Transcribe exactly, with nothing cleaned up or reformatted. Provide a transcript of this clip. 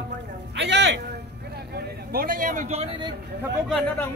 Anh ơi, bốn anh em mình cho đi đi. Thật có gần nó đang.